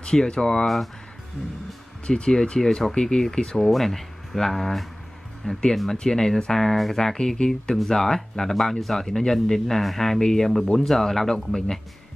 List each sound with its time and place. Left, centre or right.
0.0 s speech: left
2.0 s speech: left
3.7 s speech: centre
6.6 s speech: centre
7.2 s speech: left
7.7 s speech: centre